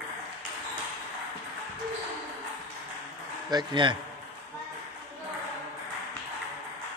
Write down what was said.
Pekne.